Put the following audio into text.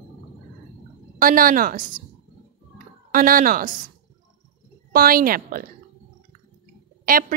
Ananas, ananas, pineapple.